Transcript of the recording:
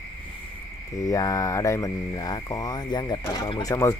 Thì ở đây mình đã có dán gạch là 30 60.